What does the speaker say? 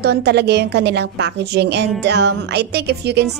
Doon talaga yung kanilang packaging. And I think if you can see